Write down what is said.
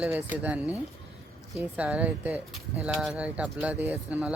వేసేదాన్ని. ఈసారి అయితే ఇలాగ ఈ టబ్లో అది వేసిన మళ్ళీ.